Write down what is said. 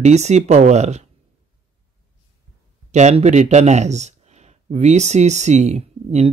DC power can be written as VCC into